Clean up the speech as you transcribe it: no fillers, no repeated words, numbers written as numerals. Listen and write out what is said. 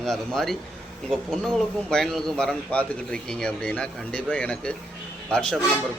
அது மாதிரி உங்கள் பொண்ணுங்களுக்கும் பையன்களுக்கும் வரன் பார்த்துக்கிட்டு இருக்கீங்க அப்படின்னா கண்டிப்பாக எனக்கு வாட்ஸ்அப் நம்பர்.